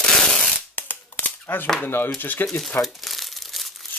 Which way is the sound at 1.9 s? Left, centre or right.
Left.